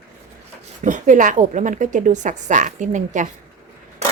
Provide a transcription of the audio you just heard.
เวลาอบแล้วมันก็จะดูสักๆนิดนึงจ้ะ